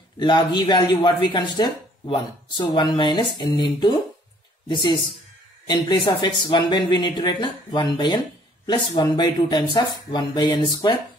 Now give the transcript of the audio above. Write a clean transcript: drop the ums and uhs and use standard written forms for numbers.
Log e value what we consider? 1. So 1 minus n into, this is in place of x 1 by n we need to write now 1 by n plus 1 by 2 times of 1 by n square.